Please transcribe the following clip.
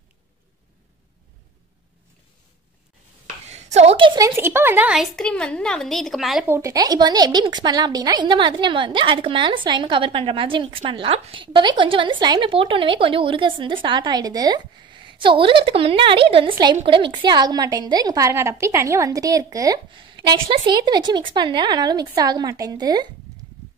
So okay friends, இப்போ வந்து ice cream வந்து நான் வந்து இதுக்கு மேலே போட்டுட்டேன். இப்போ வந்து எப்படி மிக்ஸ் பண்ணலாம் அப்படின்னா, இந்த மாதிரி நம்ம வந்து அதுக்கு மேலே ஸ்லைமை கவர் பண்ணுற மாதிரி மிக்ஸ் பண்ணலாம். இப்போவே கொஞ்சம் வந்து ஸ்லைமில் போட்டோன்னே கொஞ்சம் உருகஸ் வந்து ஸ்டார்ட் ஆகிடுது. ஸோ உருகிறதுக்கு முன்னாடி இது வந்து ஸ்லைம் கூட மிக்ஸே ஆக மாட்டேங்குது. இங்கே பாருங்கள், அது அப்படியே தனியாக வந்துட்டே இருக்குது. நான் ஆக்சுவலாக சேர்த்து வச்சு மிக்ஸ் பண்ணுறேன், ஆனாலும் மிக்ஸ் ஆக மாட்டேங்குது.